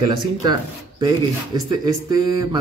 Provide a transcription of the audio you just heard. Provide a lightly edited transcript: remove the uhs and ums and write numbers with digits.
Que la cinta pegue. Este